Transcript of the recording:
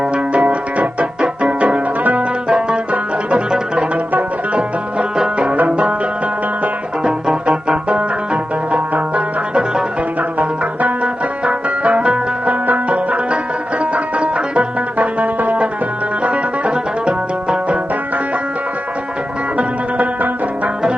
(no speech)